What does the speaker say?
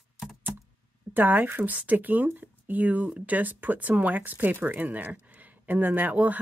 die from sticking, you just put some wax paper in there, and then that will